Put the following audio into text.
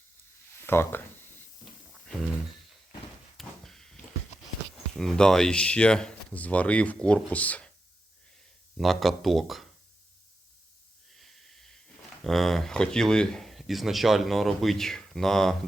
Так. Да, і ще зварив корпус на каток. Хотіли изначально робити на